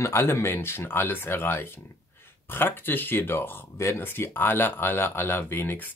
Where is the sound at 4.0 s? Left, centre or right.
Left.